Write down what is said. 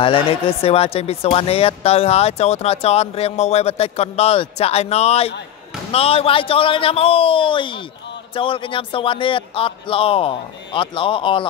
ឥឡូវនេះគឺសេវាចេញពីសវណ្ណនេះទៅហើយចូលថ្នាក់ចនរៀងមកវេបន្តិចកណ្ដុលចាក់ឲ្យណយណយវាយចូលកញ្ញាំអូយចូលកញ្ញាំសវណ្ណនេះអត់ល្អអត់ល្អអ។